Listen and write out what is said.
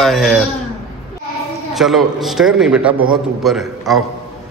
है। चलो स्टेयर नहीं बेटा, बहुत ऊपर है, आओ।